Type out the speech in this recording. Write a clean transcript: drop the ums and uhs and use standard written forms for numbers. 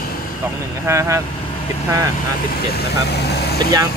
215 55 R17 นะครับ เป็นยาง